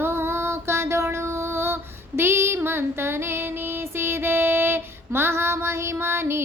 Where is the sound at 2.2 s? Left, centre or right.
Right.